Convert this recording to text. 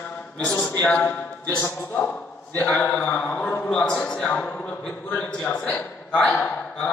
Mesosphere যে সমস্ত যে আবরণগুলো আছে সেই আবরণগুলো ভেদ করে নিচে আসে, তাই তারা।